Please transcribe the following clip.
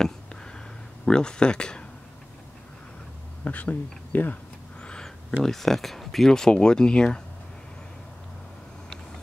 Real thick. Actually, yeah, really thick. Beautiful wood in here.